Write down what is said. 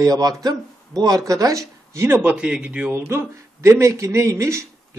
Baktım. Bu arkadaş yine batıya gidiyor oldu. Demek ki neymiş?